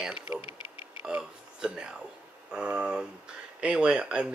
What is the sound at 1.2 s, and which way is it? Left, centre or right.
Speech, centre.